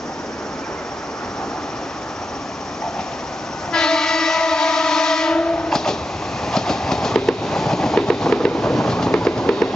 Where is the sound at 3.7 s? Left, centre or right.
Centre.